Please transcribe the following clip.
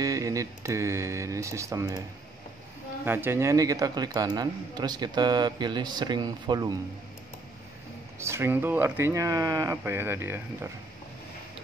Ini D, ini sistem ya. Nah, C nya ini kita klik kanan, terus kita pilih shrink volume. Shrink itu artinya apa ya tadi ya? Bentar.